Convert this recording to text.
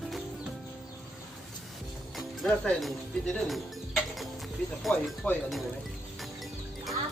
เวลาใส่นี่ปิดได้เลย ปิดแต่ปล่อยอันนี้เลยไหม